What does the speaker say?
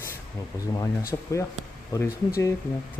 고생 많이 하셨고요. 머리 손질 그냥.